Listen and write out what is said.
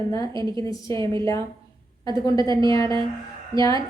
എനിക്ക് നിശ്ചയമില്ല. അതുകൊണ്ട് തന്നെയാണ് ഞാൻ.